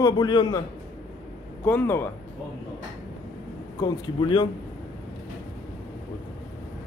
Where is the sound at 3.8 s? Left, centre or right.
Centre.